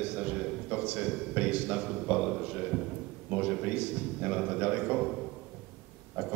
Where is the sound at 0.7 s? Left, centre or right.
Right.